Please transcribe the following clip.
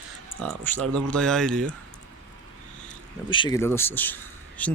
Ha, kuşlar da burada yayılıyor. Ya bu şekilde dostlar. Şimdi.